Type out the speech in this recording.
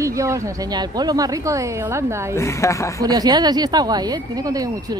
Enseña el pueblo más rico de Holanda y curiosidades así, está guay, ¿eh? Tiene contenido muy chulo.